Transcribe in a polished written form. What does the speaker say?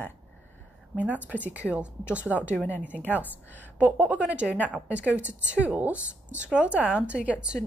I mean, that's pretty cool just without doing anything else. But what we're going to do now is go to Tools, scroll down till you get to